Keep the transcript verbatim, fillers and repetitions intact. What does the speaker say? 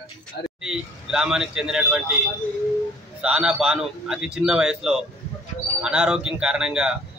గ్రామానికి చెందినటువంటి సానా బాను అతి చిన్న వయసులో అనారోగ్యం కారణంగా.